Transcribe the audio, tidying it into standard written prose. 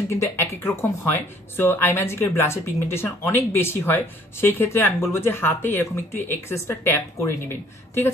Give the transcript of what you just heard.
কিন্তু এক এক রকম হয়। সো আইম্যাজিকের ব্লাশের পিগমেন্টেশন অনেক বেশি হয়, সেই ক্ষেত্রে আমি বলবো যে হাতে এরকম একটু এক্সেসটা ট্যাপ করে নেবেন, ঠিক আছে।